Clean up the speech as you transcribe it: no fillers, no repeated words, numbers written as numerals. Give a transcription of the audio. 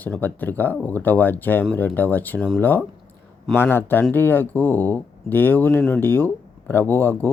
పత్రిక 1వ అధ్యాయం 2వ వచనంలో, మన తండ్రి యొక్క దేవుని నుండి ప్రభువగు.